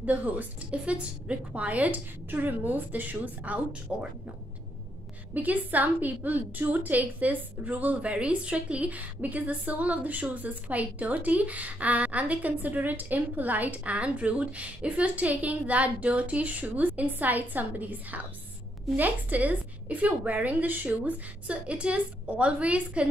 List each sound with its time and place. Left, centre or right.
0.0 s speech: right
5.3 s speech: right